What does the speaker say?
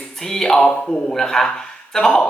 City of Who นะคะ จะบอก